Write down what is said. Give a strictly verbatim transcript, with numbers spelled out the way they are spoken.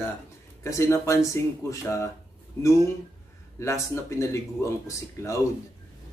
Kasi napansin ko siya nung last na pinaliguan ko si Cloud.